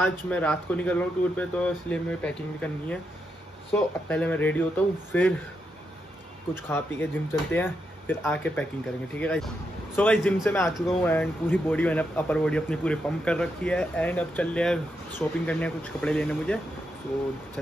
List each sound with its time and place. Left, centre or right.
0.0 s speech: centre
6.5 s speech: centre